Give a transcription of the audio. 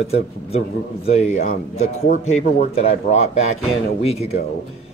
But the court paperwork that I brought back in a week ago.